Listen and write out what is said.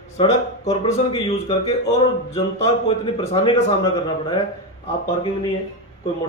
सड़क कॉरपोरेशन की यूज करके और जनता को इतनी परेशानी का सामना करना पड़ा है। आप पार्किंग नहीं है, कोई।